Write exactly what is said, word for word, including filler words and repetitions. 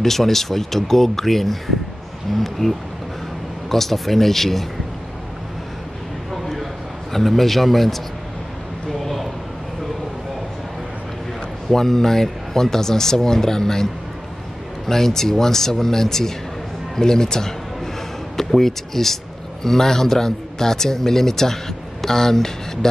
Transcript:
This one is for you to go green, cost of energy, and the measurement one nine one thousand seven hundred ninety one seven ninety millimeter, width is nine hundred thirteen millimeter, and